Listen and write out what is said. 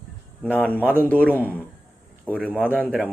நான் மாதந்தோறும் ஒரு மாதாந்திர.